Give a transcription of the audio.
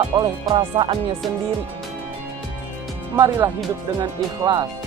Oleh perasaannya sendiri. Marilah hidup dengan ikhlas.